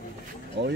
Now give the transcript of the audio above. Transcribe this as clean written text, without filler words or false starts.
Oh.